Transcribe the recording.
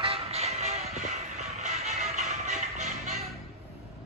(no speech)